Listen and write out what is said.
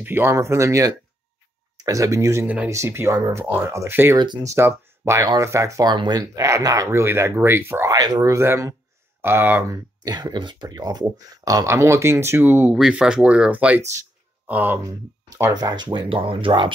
Armor for them yet, as I've been using the 90 CP armor on other favorites and stuff. My artifact farm went not really that great for either of them. It was pretty awful. I'm looking to refresh Warrior of Lights artifacts when Garland drops.